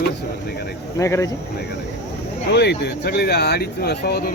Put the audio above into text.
वर्षभर नाही करायची. नाही करायची. नाही करायची. सगळे इथे सगळे 2.5 2.25.